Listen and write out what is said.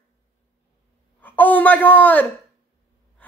Oh my god!